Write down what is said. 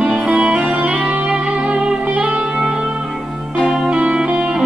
(no speech)